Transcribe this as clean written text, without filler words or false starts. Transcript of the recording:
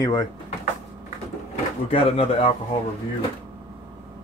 Anyway, we got another alcohol review.